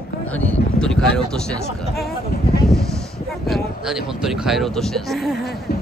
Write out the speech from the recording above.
何本当に帰ろうとしてんすか。何本当に帰ろうとしてんすか。